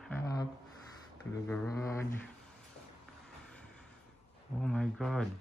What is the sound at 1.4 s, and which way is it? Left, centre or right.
Speech, centre.